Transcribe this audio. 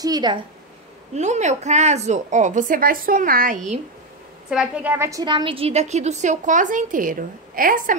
Tira. No meu caso, ó, você vai somar aí. Você vai pegar e vai tirar a medida aqui do seu cos inteiro. Essa